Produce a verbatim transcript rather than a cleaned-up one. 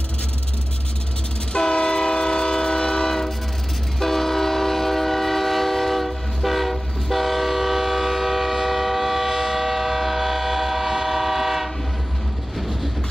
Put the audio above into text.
(no speech)